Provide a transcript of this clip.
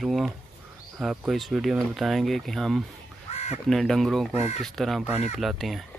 आपको इस वीडियो में बताएंगे कि हम अपने डंगरों को किस तरह पानी पिलाते हैं।